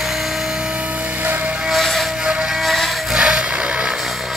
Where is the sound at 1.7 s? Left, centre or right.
Centre.